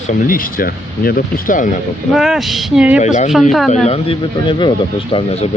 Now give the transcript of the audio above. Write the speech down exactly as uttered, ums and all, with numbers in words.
Są liście, niedopuszczalne po prostu. Właśnie, W Tajlandii, w nieposprzątane. Tajlandii by to nie było dopuszczalne, żeby